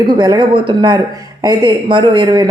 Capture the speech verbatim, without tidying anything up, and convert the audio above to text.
వెలగబోతున్నారు. అయితే మరో ఇరవై.